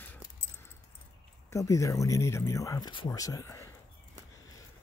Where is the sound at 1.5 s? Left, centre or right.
Centre.